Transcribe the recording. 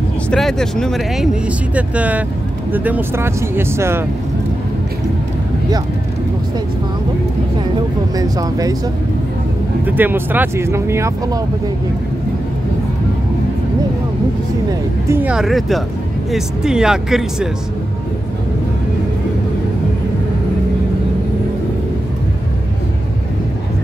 Strijders nummer 1. Je ziet het, de demonstratie is ja, nog steeds gaande. Er zijn heel veel mensen aanwezig. De demonstratie is nog niet afgelopen, denk ik. Nederland moet je zien, nee. 10 jaar Rutte is 10 jaar crisis.